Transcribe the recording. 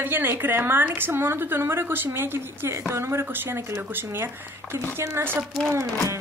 Έβγαινε η κρέμα, άνοιξε μόνο του το νούμερο 21 και το νούμερο 21 και λέω 21 και βγήκε ένα σαπούνι.